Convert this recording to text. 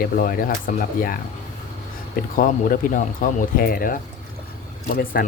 รียบร้อยเด้อครับสำหรับย่าง เป็นคอหมูเด้อพี่น้องคอหมูแท้เด้อ บ่เป็นสัน